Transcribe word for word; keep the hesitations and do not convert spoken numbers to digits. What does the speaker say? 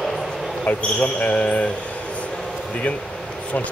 Aykut Hocam, e, ligin son